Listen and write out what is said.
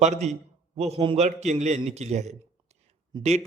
पारधी व होमगार्ड केंगले यांनी केली आहे. डे.